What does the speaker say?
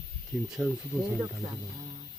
김천 수도산 대덕산. 단지봉.